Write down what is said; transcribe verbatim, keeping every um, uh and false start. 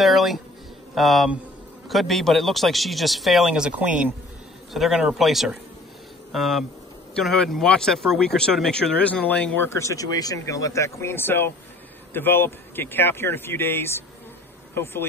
Necessarily. Um, could be, but it looks like she's just failing as a queen, so they're gonna replace her. Um, gonna go ahead and watch that for a week or so to make sure there isn't a laying worker situation. Gonna let that queen cell develop, get capped here in a few days. Hopefully.